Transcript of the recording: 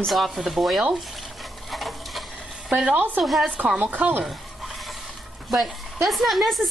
Off of the boil, but it also has caramel color. But that's not necessary.